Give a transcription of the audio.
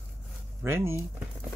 Rennie.